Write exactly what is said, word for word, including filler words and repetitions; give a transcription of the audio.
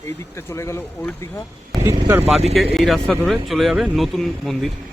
এই দিকটা চলে গেল ওল্ড দীঘা, ঠিক তার বাদিকে এই রাস্তা ধরে চলে যাবে নতুন মন্দির।